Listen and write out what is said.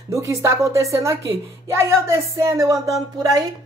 Do que está acontecendo aqui. E aí eu descendo, eu andando por aí,